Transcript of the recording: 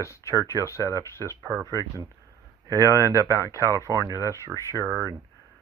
Churchill setup's just perfect, and he'll end up out in California, that's for sure. And